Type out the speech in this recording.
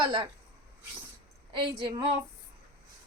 Colour, এই যে মফ।